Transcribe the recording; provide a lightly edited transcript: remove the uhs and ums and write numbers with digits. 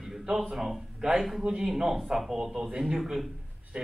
いうと、その外国人のサポートを全力して。